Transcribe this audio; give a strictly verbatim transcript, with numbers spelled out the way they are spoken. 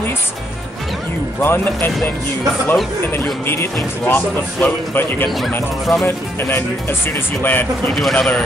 Release. You run and then you float and then you immediately drop the float, but you get the momentum from it. And then as soon as you land, you do another.